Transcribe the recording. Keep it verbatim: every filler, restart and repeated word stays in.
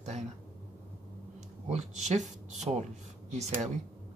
هنا، قلت shift solve يساوي.